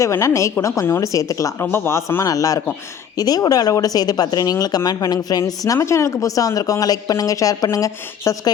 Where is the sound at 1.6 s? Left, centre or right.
Left.